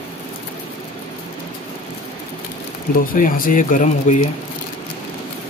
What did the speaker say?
दोस्तों यहाँ से ये गर्म हो गई है।